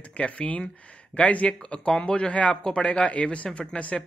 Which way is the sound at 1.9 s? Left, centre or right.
Left.